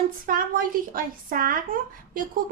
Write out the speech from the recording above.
Und zwar wollte ich euch sagen, wir gucken